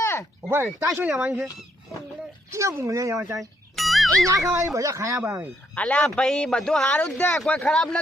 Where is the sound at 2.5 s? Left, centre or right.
Right.